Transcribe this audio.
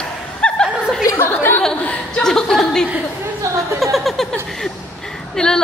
Ano sa Joke lang. Joke lang dito. Niloloko.